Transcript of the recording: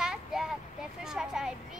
Der Fisch hatte ein